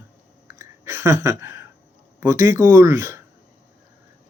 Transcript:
প্রতিকূল।